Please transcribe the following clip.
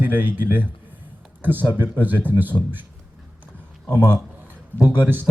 İle ilgili kısa bir özetini sunmuş. Ama Bulgaristan.